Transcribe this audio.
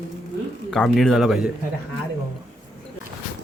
काम नीट झालं पाहिजे. अरे हा रे बाबा.